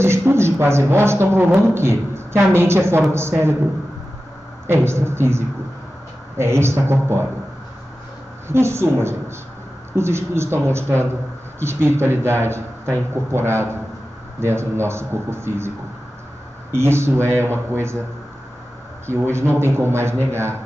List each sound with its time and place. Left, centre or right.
0.0 s speech: right
4.6 s speech: right
8.5 s speech: right
16.7 s speech: right
19.3 s speech: right